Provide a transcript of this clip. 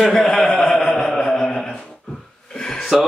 So.